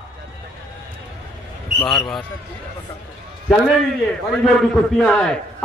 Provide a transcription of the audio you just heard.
बाहर बाहर चलने दीजिए, बड़ी जोर की कुश्तियां हैं।